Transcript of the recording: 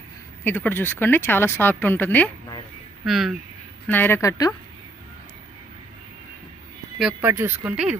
ఇది కూడా చూసుకోండి, చాలా సాఫ్ట్ ఉంటుంది. నైరా కట్టు. యోక్ పార్ట్ చూసుకుంటే ఇది.